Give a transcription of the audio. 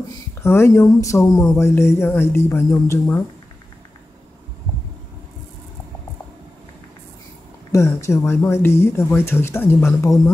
ហើយខ្ញុំសូមវាយលេខ ID របស់ខ្ញុំអញ្ចឹងមកបាទជាវាយមក ID ដែលវាយត្រូវតាក់ខ្ញុំបានបងប្អូនមក។